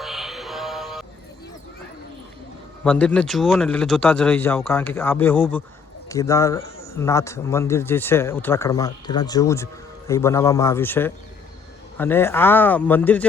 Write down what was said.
મંદિરને જુઓ ને એટલે જોતા જ રહી જાઓ, કારણ કે આબેહૂબ કેદારનાથ મંદિર જે છે ઉત્તરાખંડમાં, તેના જેવું જ અહીં બનાવવામાં આવ્યું છે. અને આ મંદિર જે